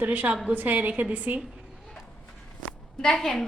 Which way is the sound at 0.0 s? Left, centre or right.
Right.